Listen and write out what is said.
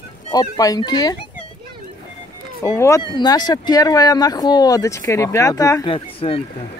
Опаньки. Вот наша первая находочка, ребята. 5 центов.